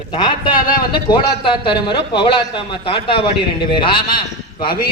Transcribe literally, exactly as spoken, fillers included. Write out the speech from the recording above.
தாத்தா தான் வந்து கோலாத்தா தருமரும் பவளாத்தாமா தாத்தா பாட்டி ரெண்டு பேரும். ஆமா. இப்ப.